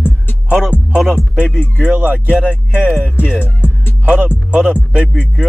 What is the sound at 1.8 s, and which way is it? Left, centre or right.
Speech, right.